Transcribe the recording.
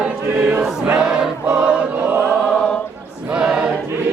Смерть подолав.